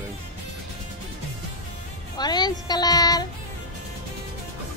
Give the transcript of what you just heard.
Orange colour.